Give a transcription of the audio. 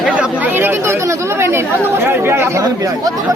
এটা কিন্তু হইতো না, দুলাভাই নেই, অত কষ্ট।